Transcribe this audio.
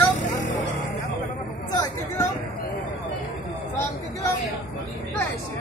再鞠躬，三鞠躬，